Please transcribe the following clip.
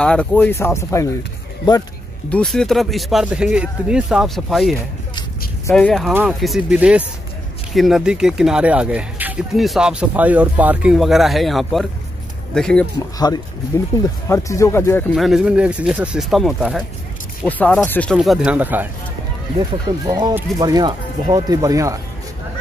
यार कोई साफ सफाई नहीं। बट दूसरी तरफ इस पार देखेंगे इतनी साफ सफाई है, कहेंगे हाँ किसी विदेश की नदी के किनारे आ गए हैं, इतनी साफ सफाई और पार्किंग वगैरह है यहाँ पर। देखेंगे बिल्कुल हर चीज़ों का जो एक मैनेजमेंट एक जैसे सिस्टम होता है वो सारा सिस्टम का ध्यान रखा है। देख सकते हैं बहुत ही बढ़िया, बहुत ही बढ़िया।